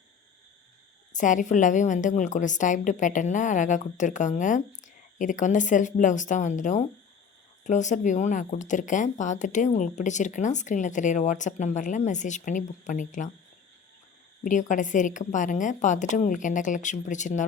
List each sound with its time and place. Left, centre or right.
1.1 s speech: left
14.4 s a woman's voice: left